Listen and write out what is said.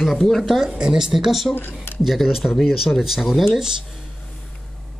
La puerta, en este caso, ya que los tornillos son hexagonales.